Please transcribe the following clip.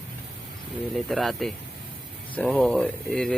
Si Literati. So,